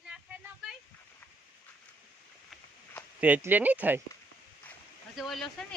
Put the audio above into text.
નાખે ન કઈ. તે એટલે નહીં થાય. હજી ઓલો છે ને.